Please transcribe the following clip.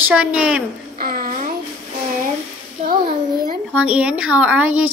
Your name? I am Đỗ Hoàng Yến. Hoàng Yến, how are you?